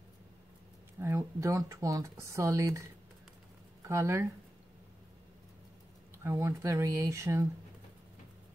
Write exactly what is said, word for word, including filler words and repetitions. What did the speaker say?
I don't want solid color. I want variation.